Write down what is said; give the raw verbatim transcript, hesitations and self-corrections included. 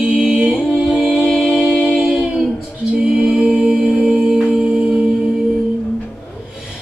H G.